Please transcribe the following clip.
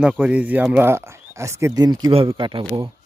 করি যে আমরা আজকের দিন কিভাবে কাটাবো।